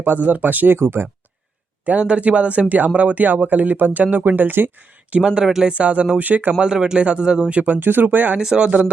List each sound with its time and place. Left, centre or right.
0.0 s speech: right
0.8 s speech: right
2.0 s speech: right
5.2 s speech: centre
6.6 s a man's voice: centre
7.5 s speech: right
8.4 s a man's voice: centre